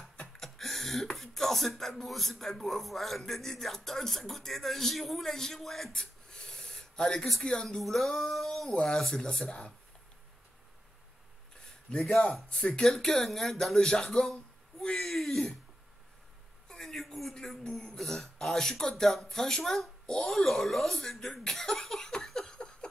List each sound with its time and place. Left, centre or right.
0.4 s a sound: centre
1.1 s beatboxing: centre
1.8 s speech: centre
6.3 s gasp: centre
7.4 s speech: centre
8.6 s speech: centre
11.9 s speech: centre
16.6 s a man's voice: centre